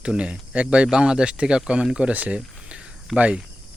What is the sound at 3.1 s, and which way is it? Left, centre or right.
Speech, left.